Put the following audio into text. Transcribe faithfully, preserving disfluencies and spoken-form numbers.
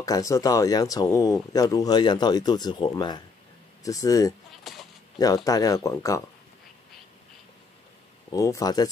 感受到养宠物要如何养到一肚子火吗？就是要有大量的广告，我无法再。